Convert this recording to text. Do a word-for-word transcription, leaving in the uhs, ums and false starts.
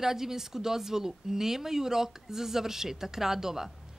Građevinsku dozvolu nemaju rok za završetak radova.